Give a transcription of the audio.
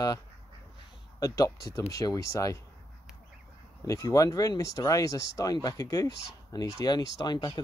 adopted them, shall we say. And if you're wondering, Mr. A is a Steinbecker goose, and he's the only Steinbecker